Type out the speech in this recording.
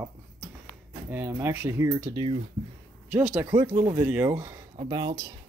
And I'm actually here to do just a quick little video about